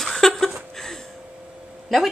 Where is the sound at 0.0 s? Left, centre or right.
Centre.